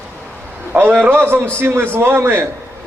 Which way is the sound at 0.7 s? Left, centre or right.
Right.